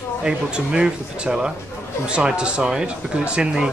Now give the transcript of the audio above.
Able to move the patella from side to side because it's in the